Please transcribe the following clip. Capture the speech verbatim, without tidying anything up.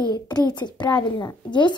тридцать, правильно. Здесь.